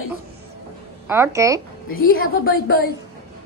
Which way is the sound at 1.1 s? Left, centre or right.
Centre.